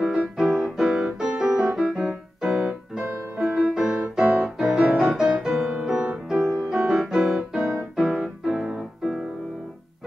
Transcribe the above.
(no speech)